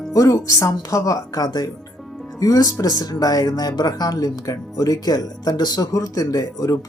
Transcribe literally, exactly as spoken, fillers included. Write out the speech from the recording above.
ഒരു സംഭവ കഥയുണ്ട്. യു എസ് പ്രസിഡന്റായിരുന്ന എബ്രഹാം ലിങ്കൺ ഒരിക്കൽ തന്റെ സുഹൃത്തിന്റെ ഒരു